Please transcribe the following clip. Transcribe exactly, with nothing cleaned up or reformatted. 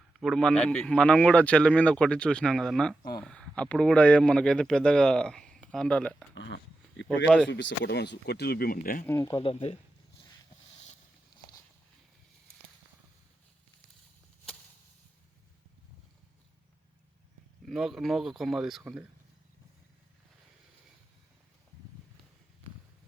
ఇప్పుడు మనం మనం కూడా చెల్లి మీద కొట్టి చూసినాం కదన్న, అప్పుడు కూడా ఏం మనకైతే పెద్దగా కానరాలే. ఇప్పుడు చూపిస్తా, కొట్టమని కొట్టి చూపించమంటే. ఉమ్, కొట్టండి. నూక నూక కొమ్మ తీసుకోండి.